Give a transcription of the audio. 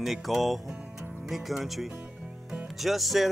They call me country. Just sit.